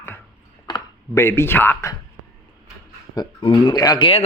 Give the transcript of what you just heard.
Baby Shark again.